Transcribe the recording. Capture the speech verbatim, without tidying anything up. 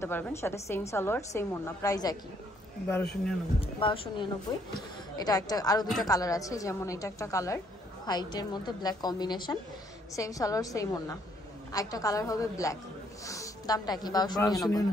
পারবেন, সাথে same salwar, same ওড়না, প্রাইস একই। বারোশো নিরানব্বই। বারোশো নিরানব্বই। এটা একটা, আরো দুটো কালার আছে, যেমন এটা একটা কালার হোয়াইটের মধ্যে black combination, same salwar, same ওড়না। আরেকটা কালার হবে ব্ল্যাক, দামটা কি বারোশো নিরানব্বই।